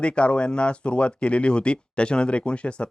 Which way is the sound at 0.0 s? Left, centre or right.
Left.